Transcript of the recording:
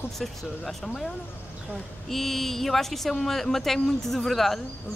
Se as pessoas acham bem ou não. Claro. E eu acho que isto é uma tag muito de verdade.